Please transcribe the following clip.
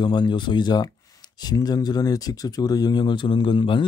위험한 요소이자 심장질환에 직접적으로 영향을 주는 건.